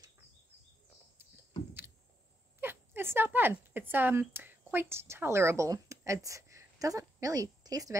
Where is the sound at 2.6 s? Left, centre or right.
Right.